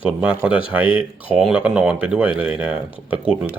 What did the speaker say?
ส่วนมากเขาจะใช้คล้องแล้วก็นอนไปด้วยเลยนะตะกรุด